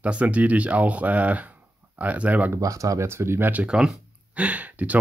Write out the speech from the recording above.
Das sind die, die ich auch selber gemacht habe jetzt für die MagicCon. Die